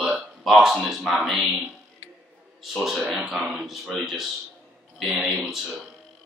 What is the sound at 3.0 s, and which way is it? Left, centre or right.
Speech, centre.